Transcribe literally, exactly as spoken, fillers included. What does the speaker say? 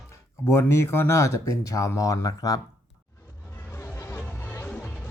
ขบวนนี้ก็น่าจะเป็นชาวมอญนะครับ